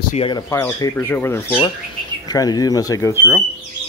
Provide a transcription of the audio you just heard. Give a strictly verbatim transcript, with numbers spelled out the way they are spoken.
See, I got a pile of papers over the floor. I'm trying to do them as I go through.